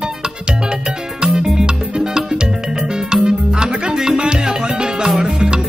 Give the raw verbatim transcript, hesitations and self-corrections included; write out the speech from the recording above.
Anaka de imani akwa ibiri ba wara.